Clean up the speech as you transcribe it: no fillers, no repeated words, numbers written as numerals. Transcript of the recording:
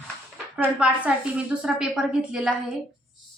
Front पार्टसाठी मी दुसरा paper घेतलेला आहे.